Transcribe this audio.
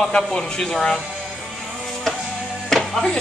Fuck up when she's around. I think.